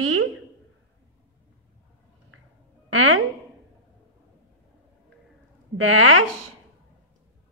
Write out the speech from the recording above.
N dash.